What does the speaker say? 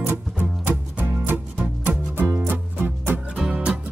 (no speech)